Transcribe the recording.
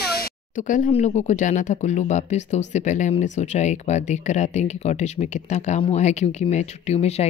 तो कल हम लोगों को जाना था कुल्लू वापस, तो उससे पहले हमने सोचा एक बार देख कर आते हैं कि कॉटेज में कितना काम हुआ है, क्योंकि मैं छुट्टियों में शायद।